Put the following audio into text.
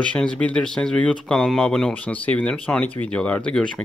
Görüşlerinizi bildirirseniz ve YouTube kanalıma abone olursanız sevinirim. Sonraki videolarda görüşmek